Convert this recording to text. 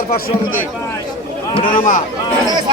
500 ওটা নামা।